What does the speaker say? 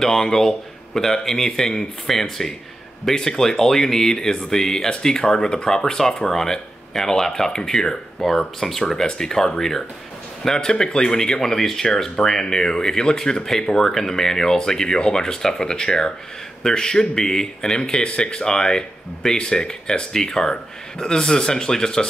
Dongle without anything fancy. Basically, all you need is the SD card with the proper software on it and a laptop computer or some sort of SD card reader. Now, typically when you get one of these chairs brand new, if you look through the paperwork and the manuals, they give you a whole bunch of stuff with the chair. There should be an MK6i basic SD card. This is essentially just a